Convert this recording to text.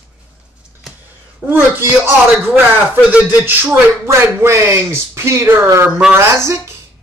Rookie autograph for the Detroit Red Wings, Petr Mrazek.